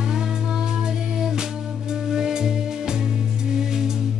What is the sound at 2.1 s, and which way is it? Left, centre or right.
Music, centre.